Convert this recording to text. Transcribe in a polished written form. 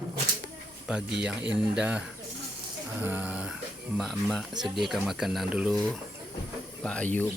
Pagi yang indah. Mak-mak sediakan makanan dulu. Pak Ayub.